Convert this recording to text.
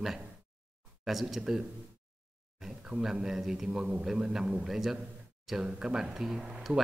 Này, ta giữ trật tự. Đấy, không làm gì thì ngồi ngủ đấy, nằm ngủ đấy giấc, chờ các bạn thi thu bài.